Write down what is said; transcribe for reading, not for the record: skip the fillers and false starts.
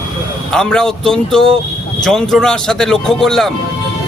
আমরা অত্যন্ত যন্ত্রণার সাথে লক্ষ্য করলাম।